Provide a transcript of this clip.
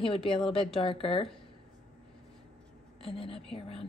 He would be a little bit darker. And then up here around